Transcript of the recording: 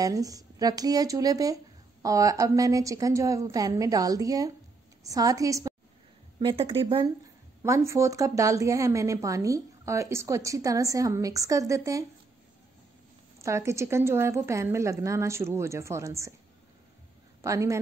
Pan रख लिया है चूल्हे पे और अब मैंने चिकन जो है वो पैन में डाल दिया है। साथ ही इसमें मैं तकरीबन 1/4 कप डाल दिया है मैंने पानी और इसको अच्छी तरह से हम मिक्स कर देते हैं ताकि चिकन जो है वो पैन में लगना ना शुरू हो जाए फ़ौरन से। पानी मैंने।